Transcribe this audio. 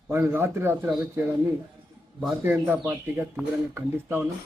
వారిని రాత్రి రాత్రి అరెస్ట్ చేయడాన్ని భారతీయ జనతా పార్టీగా తీవ్రంగా ఖండిస్తూ ఉన్నాం.